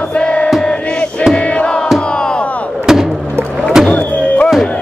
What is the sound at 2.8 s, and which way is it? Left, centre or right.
Music, centre.